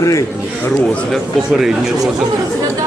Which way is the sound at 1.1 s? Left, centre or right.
Centre.